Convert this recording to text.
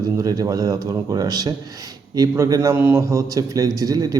দিন ধরে এটি বাজারজাতকরণ করে আসছে। এই প্রোডাক্টের নাম হচ্ছে ফ্লেক্সিডিল। এটি